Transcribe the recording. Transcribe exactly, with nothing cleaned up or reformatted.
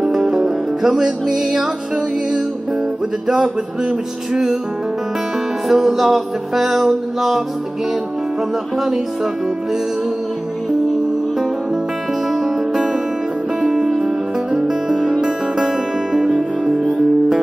Come with me, I'll show you where the dogwoods bloom, it's true. So lost and found and lost again from the honeysuckle blue.